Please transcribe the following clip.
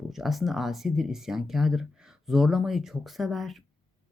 Burcu. Aslında asidir, isyankardır. Zorlamayı çok sever.